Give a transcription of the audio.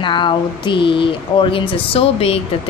Now the organs are so big that